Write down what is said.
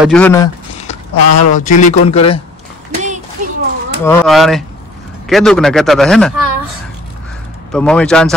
હજુ છે ને આ હાલો ચીલી કોણ કરે? આને કીધું કે ના કહેતા હતા હે ને? તો મમ્મી ચાન્સ.